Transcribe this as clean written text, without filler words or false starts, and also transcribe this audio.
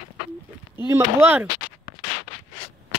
You my brother.